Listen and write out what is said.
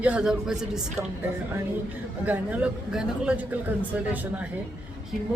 म्हणजे 1000 रुपयाचं डिस्काउंट आहे आणि गायनोलॉजिकल कन्सल्टेशन आहे. हिमो.